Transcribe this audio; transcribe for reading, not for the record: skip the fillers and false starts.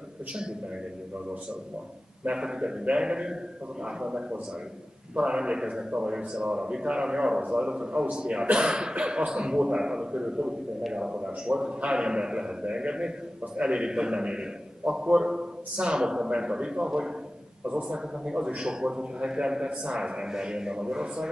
Hogy senkit ne engedjünk be az országukba. Mert akiket mi beengedünk, azok átmennek hozzájuk. Talán emlékeznek tavaly ősszel arra a vitára, ami arról zajlott, hogy Ausztriában azt a kvótát, ami körül politikai megállapodás volt, hogy hány embert lehet beengedni, azt elérik vagy nem érik. Akkor számokon ment a vita, hogy az osztrákoknak még az is sok volt, hogyha hetente 100 ember jönne Magyarországra.